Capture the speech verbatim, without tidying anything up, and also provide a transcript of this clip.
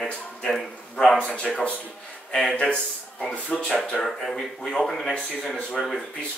Than Brahms and Tchaikovsky. And that's on the flute chapter. Uh, we, we open the next season as well with a piece.